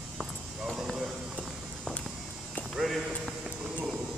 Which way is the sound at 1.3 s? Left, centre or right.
Centre.